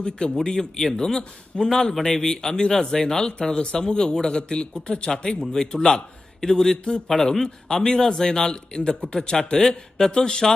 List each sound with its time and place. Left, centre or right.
0.4 s a man's voice: left
3.4 s a man's voice: left
9.3 s speech: left